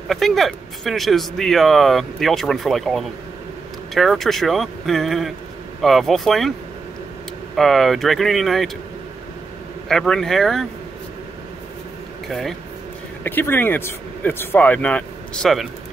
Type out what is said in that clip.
I think that finishes the Ultra run for like all of them. Terror of Trishula, Volflame, Dragoon Knight, Ebirah Hair. Okay. I keep forgetting it's 5, not 7.